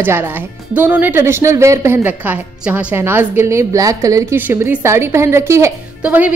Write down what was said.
जा रहा है। दोनों ने ट्रेडिशनल वेयर पहन रखा है, जहां शहनाज गिल ने ब्लैक कलर की शिमरी साड़ी पहन रखी है, तो वहीं।